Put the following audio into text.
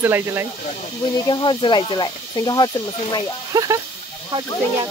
Jwlai jwlai. Buini khe hor jwlai jwlai. Chwng khe hor se mwswng maya. Hor se chwngya.